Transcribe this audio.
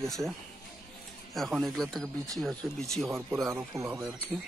গেছে। এখন এগুলা থেকে বিচি হচ্ছে, বিচি হওয়ার পরে আরো ফুল হবে আর কি।